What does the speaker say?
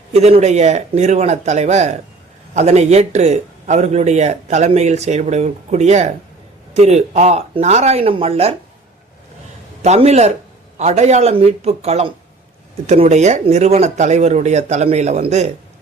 இதனுடைய நிறுவன தலைவர், அதனை ஏற்று அவர்களுடைய தலைமையில் செயல்படக்கூடிய திரு ஆ. நாராயண மல்லர், தமிழர் அடையாள மீட்பு களம் இதனுடைய நிறுவன தலைவருடைய தலைமையில் வந்து.